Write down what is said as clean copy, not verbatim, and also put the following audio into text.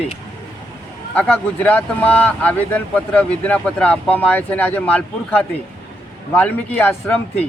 આખા ગુજરાતમાં આવેદનપત્ર, વેદનાપત્ર આપવામાં આવે છે અને આજે માલપુર ખાતે વાલ્મીકી આશ્રમથી.